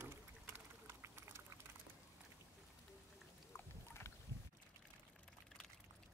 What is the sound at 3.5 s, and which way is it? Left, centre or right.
Boat, left.